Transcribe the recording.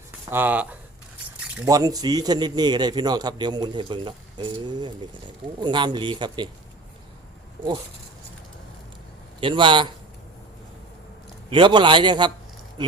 บอนสีชนิดนี้ก็ได้พี่น้องครับ เดี๋ยวหมุนให้เบิ่งเนาะ เออ อันนี้ก็ได้ โอ้ งามอีหลีครับนี่ โอ้ เห็นว่า เหลือบ่หลายเนี่ยครับ